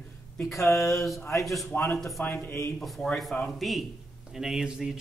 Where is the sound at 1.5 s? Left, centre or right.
Centre.